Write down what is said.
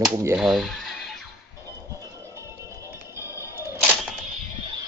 Nó cũng vậy thôi.